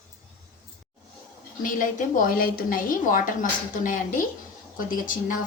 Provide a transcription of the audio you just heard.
నీళ్ళైతే boil అవుతున్నాయి, water మసులుతున్నాయండి. కొద్దిగా చిన్నగా.